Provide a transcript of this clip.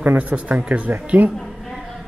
Con estos tanques de aquí.